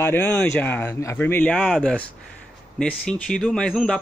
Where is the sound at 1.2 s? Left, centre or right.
Left.